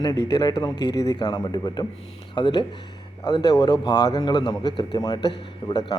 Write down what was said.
Detail ആയിട്ട് നമുക്ക് ഈ രീതിയിൽ കാണാൻ വേണ്ടി പറ്റും. അതിന്റെ ഓരോ ഭാഗങ്ങളും നമുക്ക് കൃത്യമായിട്ട് ഇവിടെ കാണാം.